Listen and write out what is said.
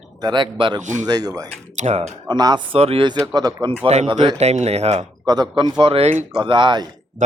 তারা একবারে ঘুম যাই গো ভাই। হ্যাঁ। না সরি হয়েছে কতক্ষণ পরে। Time to time নেই, হ্যাঁ। কতক্ষণ পরেই কদাই।